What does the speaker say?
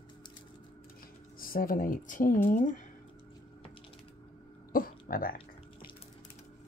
718. Oh, my back.